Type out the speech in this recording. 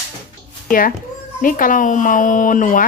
Ya, ini kalau mau nuang.